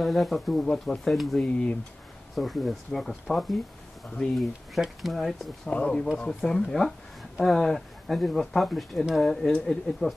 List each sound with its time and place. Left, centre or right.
0.0 s speech: centre
1.4 s speech: centre
2.3 s speech: centre
5.7 s speech: centre